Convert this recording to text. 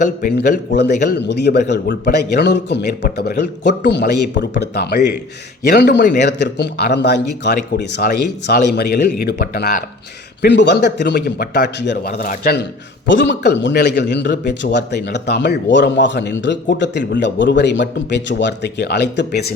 பெண்கள், குழந்தைகள், முதியவர்கள் உள்பட 200க்கும் மேற்பட்டவர்கள் கொட்டும் மழையை பொருட்படுத்தாமல் 2 மணி நேரத்திற்கும் அறந்தாங்கி காரைக்குடி சாலை மறியலில் ஈடுபட்டனர். பின்பு வந்த திருமயம் வட்டாட்சியர் வரதராஜன் பொதுமக்கள் முன்னிலையில் நின்று பேச்சுவார்த்தை நடத்தாமல் ஓரமாக நின்று கூட்டத்தில் உள்ள ஒருவரை மட்டும் பேச்சுவார்த்தைக்கு அழைத்து பேசினார்.